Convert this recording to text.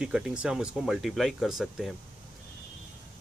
Cutting से हम इसको मल्टीप्लाई कर सकते हैं।